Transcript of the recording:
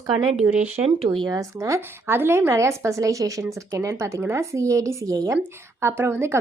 Duration 2 இயர்ஸ்ங்க. அதுலேயும் நிறையா specialisations இருக்குது. என்னென்னு பார்த்தீங்கன்னா சிஏடி, சிஏஎம், அப்புறம் வந்து.